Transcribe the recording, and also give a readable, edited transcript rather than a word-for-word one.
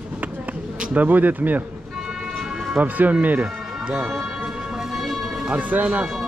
Да будет мир во всем мире. Да. Арсена.